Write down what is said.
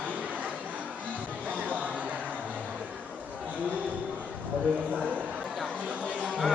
บริเวณซ้าย